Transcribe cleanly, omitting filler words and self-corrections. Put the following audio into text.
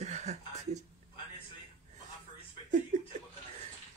And honestly, I have to respect the youth because